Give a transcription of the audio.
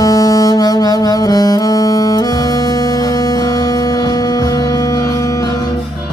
(no speech)